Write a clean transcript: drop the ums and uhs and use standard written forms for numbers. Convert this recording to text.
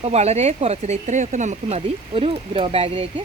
അപ്പോൾ വളരെ കുറച്ചത് ഇത്രയൊക്കെ നമുക്ക് മതി ഒരു ഗ്രോ ബാഗിലേക്ക്.